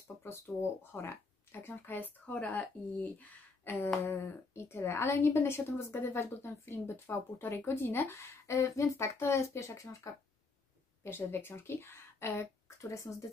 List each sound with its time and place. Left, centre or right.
0.2 s speech: left
1.7 s speech: left
3.6 s speech: left
11.1 s speech: left